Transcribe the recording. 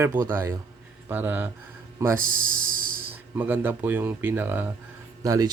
Po tayo para mas maganda po yung pinaka knowledge.